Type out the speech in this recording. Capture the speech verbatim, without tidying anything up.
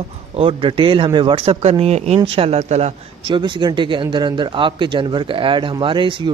और डिटेल हमें व्हाट्सअप करनी है। इंशाअल्लाह ताला चौबीस घंटे के अंदर अंदर आपके जानवर का ऐड हमारे इस।